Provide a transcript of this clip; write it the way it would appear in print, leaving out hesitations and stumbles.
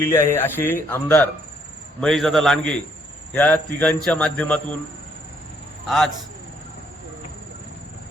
आहे असे आमदार महेशदादा लांडगे या तिघांच्या माध्यमातून आज.